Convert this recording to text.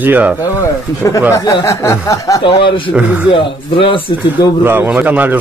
Давай. Друзья, товарищи, друзья, здравствуйте, добрый вечер. Да, вы на канале.